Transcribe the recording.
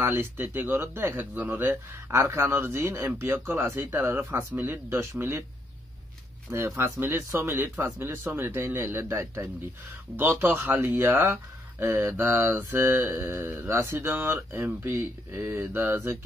Journalist te goródde ek ekzonoré Arkanor ziín MP ókkol asé, ítararé 5 minit, 10 minit, 5 minit, 6 minit, 5 minit, 6 minit, éilla éilla thaim di. Goto haliya da asé, Rasidongor MP, da asé ki